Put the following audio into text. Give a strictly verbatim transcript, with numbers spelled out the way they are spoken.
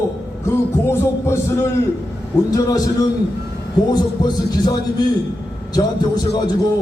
그 고속버스를 운전하시는 고속버스 기사님이 저한테 오셔가지고.